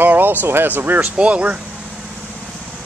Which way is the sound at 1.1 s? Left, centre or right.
Right.